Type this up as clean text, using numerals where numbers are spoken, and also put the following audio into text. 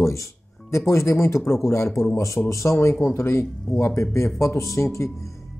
Depois de muito procurar por uma solução, encontrei o app PhotoSync.